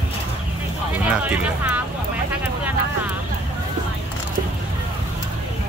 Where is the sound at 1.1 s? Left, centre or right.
Centre.